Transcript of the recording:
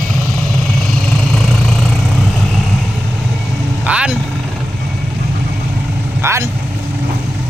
อัน อัน